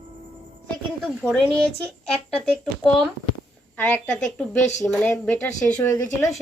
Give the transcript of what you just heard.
সে কিন্তু ভরে নিয়েছি, একটাতে একটু কম আর একটাতে একটু বেশি, মানে বেটার শেষ হয়ে গেছিলো।